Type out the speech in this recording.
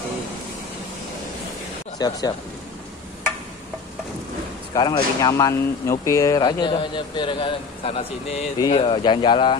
Siap, siap. Sekarang lagi nyaman nyupir aja udah. Nyupir kan sana sini. Iya, jalan-jalan.